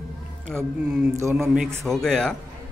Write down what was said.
अब दोनों मिक्स हो गया।